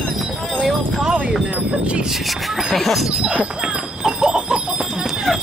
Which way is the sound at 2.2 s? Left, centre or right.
Centre.